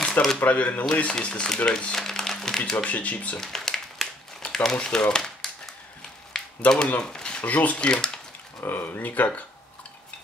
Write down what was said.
Старый проверенный Лейс, если собираетесь купить вообще чипсы. Потому что довольно жесткие, никак.